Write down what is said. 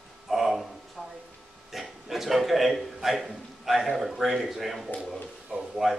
Sorry. It's okay. I have a great example of why